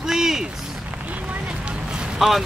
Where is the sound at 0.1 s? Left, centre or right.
Centre.